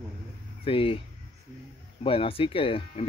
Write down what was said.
Sí. Bueno, así que.